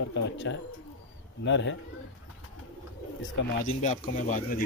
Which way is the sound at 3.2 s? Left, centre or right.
Left.